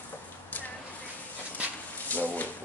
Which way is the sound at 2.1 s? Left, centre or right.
Left.